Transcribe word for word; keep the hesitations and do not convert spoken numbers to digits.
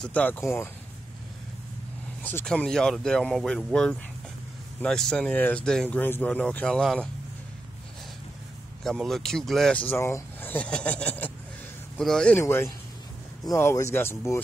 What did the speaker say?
The Thoughtcoin. Just coming to y'all today on my way to work. Nice sunny ass day in Greensboro, North Carolina. Got my little cute glasses on. But uh, anyway, you know I always got some bullshit.